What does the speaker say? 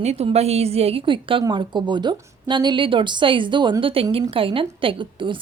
ತುಂಬ ಈಸಿಯಾಗಿ ಕ್ವಿಕ್ಕಾಗಿ ಮಾಡ್ಕೋಬೋದು. ನಾನಿಲ್ಲಿ ದೊಡ್ಡ ಸೈಜ್ದು ಒಂದು ತೆಂಗಿನಕಾಯಿನ.